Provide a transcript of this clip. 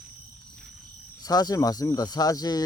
사실 맞습니다. 사실.